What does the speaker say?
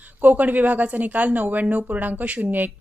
कोकण विभागाचा निकाल 99.01.